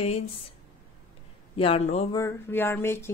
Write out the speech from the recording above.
Chains, yarn over, we are making.